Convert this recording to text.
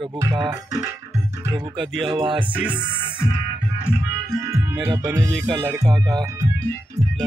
प्रभु का दिया हुआ आशीष, मेरा बनेवी का लड़का का।